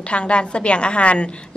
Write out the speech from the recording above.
ທາງດ້ານສະບຽງອາຫານ